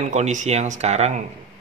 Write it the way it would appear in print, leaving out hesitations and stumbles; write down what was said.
Kondisi yang sekarang.